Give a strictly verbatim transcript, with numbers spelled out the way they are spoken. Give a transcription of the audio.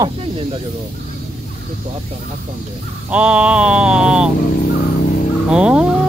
いねんだけど、ちょっとあったあったんで。ああ。あ。